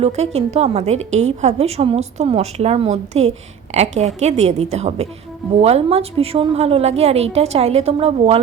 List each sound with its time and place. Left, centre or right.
0.0 s a woman's voice: right